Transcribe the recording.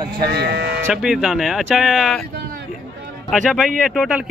26 दाने। अच्छा भाई, ये टोटल।